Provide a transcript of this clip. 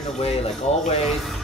Away like always.